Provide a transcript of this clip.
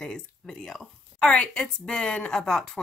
Today's video. All right, it's been about